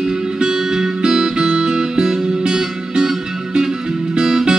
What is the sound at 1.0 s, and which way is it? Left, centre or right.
Music, centre.